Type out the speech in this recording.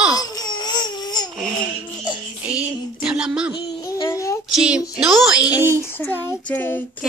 A, B, C, Te habla mom. G. No, A, I, J, K.